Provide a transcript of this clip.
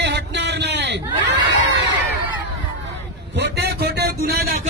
हटणार नाही. खोटे खोटे गुन्हा दाखल.